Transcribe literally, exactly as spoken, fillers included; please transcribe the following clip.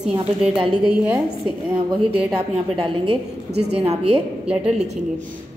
यहाँ पे डेट डाली गई है, वही डेट आप यहाँ पे डालेंगे जिस दिन आप ये लेटर लिखेंगे।